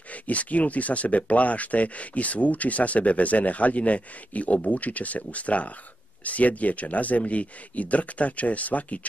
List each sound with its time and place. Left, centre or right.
0.1 s speech: left